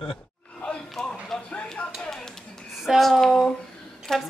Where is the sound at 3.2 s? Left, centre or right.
Centre.